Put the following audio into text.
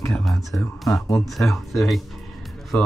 Can't find two. Ah, 1, 2, 3, 4.